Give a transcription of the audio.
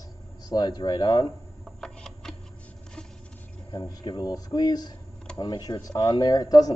Slides right on. Kind of just give it a little squeeze. Want to make sure it's on there. It doesn't